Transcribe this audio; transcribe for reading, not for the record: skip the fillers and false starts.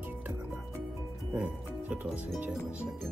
言ったかな、ちょっと忘れちゃいましたけど。